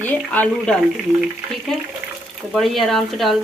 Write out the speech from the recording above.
ये आलू डाल देंगे, ठीक है। तो बड़े ही आराम से डाल।